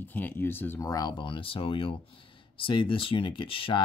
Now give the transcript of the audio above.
He can't use his morale bonus. So you'll say this unit gets shot.